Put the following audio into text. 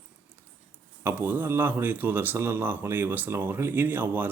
அப்போது அல்லாஹுடைய தூதர் ஸல்லல்லாஹு அலைஹி வஸல்லம் அவர்கள் இனி அவ்வாறு